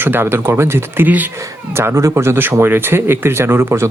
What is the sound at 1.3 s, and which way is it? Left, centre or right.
Speech, right.